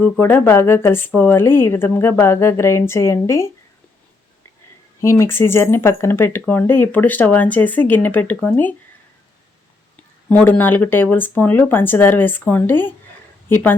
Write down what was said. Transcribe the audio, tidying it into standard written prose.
కూడా బాగా కలిసిపోవాలి. ఈ విధంగా బాగా గ్రైండ్ చేయండి. ఈ మిక్సీ జార్ని పక్కన పెట్టుకోండి. ఇప్పుడు స్టవ్ ఆన్ చేసి గిన్నె పెట్టుకొని 3-4 టేబుల్ స్పూన్లు పంచదార వేసుకోండి. ఈ